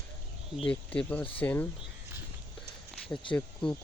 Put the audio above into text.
দেখতে পারছেন হচ্ছে।